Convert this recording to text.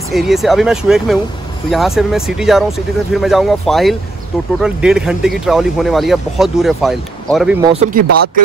इस एरिए से अभी मैं शुएख में हूँ, तो यहाँ से मैं सिटी जा रहा हूँ, सिटी से फिर मैं जाऊँगा फाहिल। तो टोटल 1.5 घंटे की ट्रैवलिंग होने वाली है, बहुत दूर है फाहिल। और अभी मौसम की बात करें।